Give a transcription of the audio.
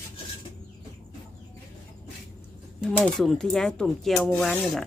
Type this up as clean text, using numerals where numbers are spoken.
หน่อไม้ส้มที่ยายต้มแจ่วเมื่อวานนี่ล่ะ